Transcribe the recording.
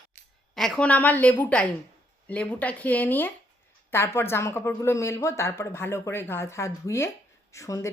এখন আমার লেবু টাইম, লেবুটা খেয়ে নিয়ে তারপর জামা কাপড়গুলো মেলবো, তারপরে ভালো করে গা ধা ধুয়ে সন্ধ্যে।